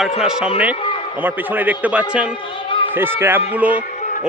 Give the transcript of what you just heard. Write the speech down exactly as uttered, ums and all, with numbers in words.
কারখানার সামনে। আমার পেছনে দেখতে পাচ্ছেন সেই স্ক্র্যাপগুলো।